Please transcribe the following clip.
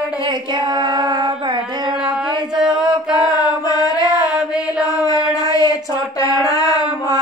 क्या बड़ड़ा की जो कमर बिलोवड़ा ये छोटड़ा।